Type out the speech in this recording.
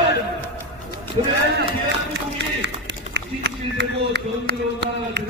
그래야 대한민국이 진실되고 정의로운 나라가.